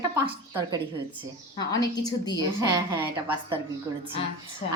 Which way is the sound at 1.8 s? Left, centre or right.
Centre.